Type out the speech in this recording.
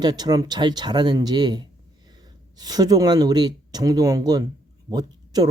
자처럼 잘 자라는지 수종한 우리 정동원 군 모쪼록.